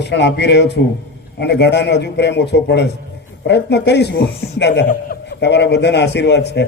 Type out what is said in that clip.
પોષણ આપી રહ્યો છું અને ઘણાને હજુ પ્રેમ ઓછો પડે છે. પ્રયત્ન કરીશું દાદા, તમારા બધાના આશીર્વાદ છે.